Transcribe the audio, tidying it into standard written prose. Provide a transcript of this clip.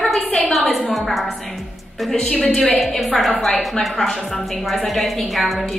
Probably say mum is more embarrassing because she would do it in front of like my crush or something, whereas I don't think Garen would do